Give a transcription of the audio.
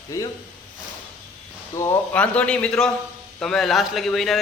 જોયું? તો વાંધો નહીં મિત્રો, તમે લાસ્ટ લગી બન્યા.